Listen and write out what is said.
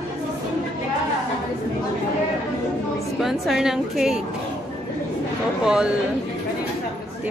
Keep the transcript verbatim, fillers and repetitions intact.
Sponsor ng cake. Couple.